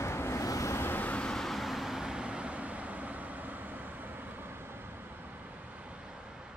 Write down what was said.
(no speech)